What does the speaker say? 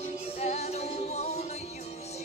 But I don't wanna use.